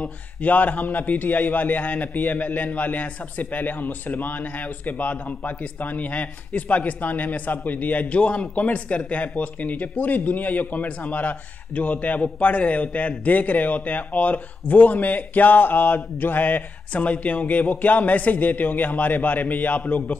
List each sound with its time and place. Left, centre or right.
0.4 s a man's voice: left